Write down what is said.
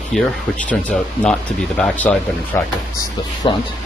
Here, which turns out not to be the backside, but in fact it's the front.